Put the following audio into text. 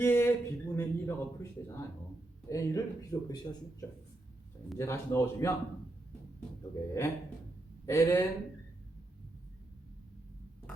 B의 B분의 2라고 표시되잖아요. A를 B로 표시할 수 있죠. 자, 이제 다시 넣어주면 여기에 ln.